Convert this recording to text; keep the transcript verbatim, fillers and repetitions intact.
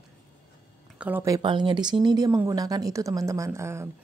Kalau PayPalnya di sini dia menggunakan itu teman-teman, uh,